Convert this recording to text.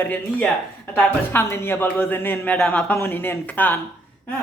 নিয়ে তারপর সামনে নিয়ে বলবো যে নেন ম্যাডাম আপামনি নেন খান। হ্যাঁ।